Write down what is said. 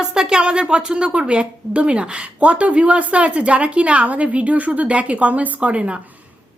কি আমাদের পছন্দ করবে? একদমই না। কত ভিউয়ার্সরা আছে যারা কি না আমাদের ভিডিও শুধু দেখে, কমেন্টস করে না।